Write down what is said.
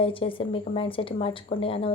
దయచేసి మీకు mind set మార్చుకోండి.